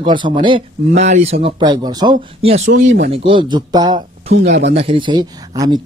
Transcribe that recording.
गर्छौँ भने मारीसँग प्रयोग गर्छौँ। यहाँ सोङी भनेको झुप्पा ठुङ्गा भन्दाखेरि चाहिँ हामी।